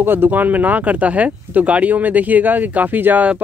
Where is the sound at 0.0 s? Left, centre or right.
Right.